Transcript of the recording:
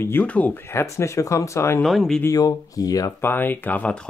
YouTube, herzlich willkommen zu einem neuen Video hier bei Galvatron.